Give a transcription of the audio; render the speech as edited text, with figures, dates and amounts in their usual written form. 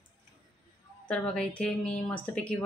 तर बघा, इथे मी मस्तपैकी.